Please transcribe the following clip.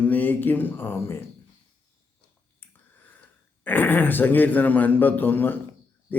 എന്നേക്കും. ആമേൻ. സങ്കീർത്തനം 51.